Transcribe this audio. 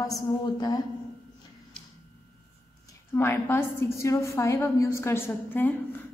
पास वो होता है हमारे पास 605 आप यूज़ कर सकते हैं।